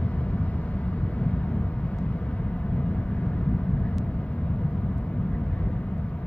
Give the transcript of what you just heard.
(no speech)